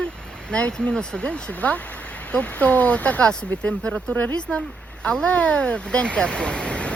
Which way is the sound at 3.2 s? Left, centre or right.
Left.